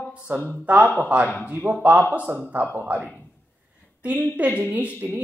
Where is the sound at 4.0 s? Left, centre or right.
Right.